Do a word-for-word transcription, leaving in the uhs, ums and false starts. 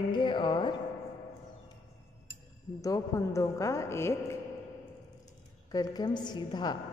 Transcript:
और दो फंदों का एक करके हम सीधा।